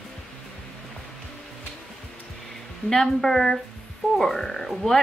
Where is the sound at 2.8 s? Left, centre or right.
Centre.